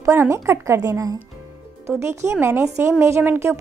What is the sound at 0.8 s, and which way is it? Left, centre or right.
Speech, right.